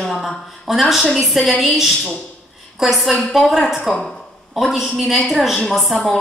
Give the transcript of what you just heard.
O našem iseljeništvu koje svojim povratkom, od njih mi ne tražimo samo.